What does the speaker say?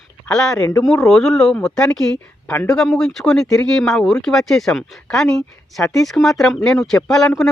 అలా 2-3 రోజుల్లో మొత్తానికి పండుగ ముగించుకొని తిరిగి మా ఊరికి వచ్చేసాం. కానీ సతీష్కి మాత్రం నేను చెప్పాలనుకున్న.